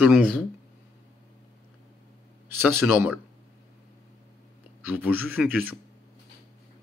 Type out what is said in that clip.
Selon vous, ça c'est normal? Je vous pose juste une question.